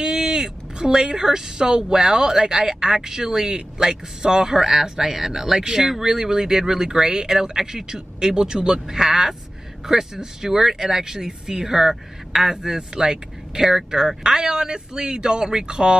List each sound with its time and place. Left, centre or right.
0.0 s speech: right